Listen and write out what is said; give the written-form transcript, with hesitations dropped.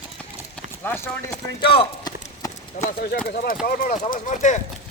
Last round sprint. ಸಬಾಸ್ Abhishek, ಸಬಾಸ್. Cover ಮಾಡು, ಸಬಾಸ್ ಮಾಡ್ತೆ.